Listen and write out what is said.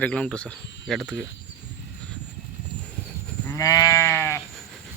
Kilometre sir இடத்துக்கு.